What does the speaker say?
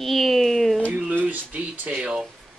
You lose detail.